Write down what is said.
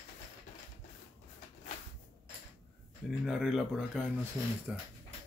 Tenía una regla por acá, no sé dónde está.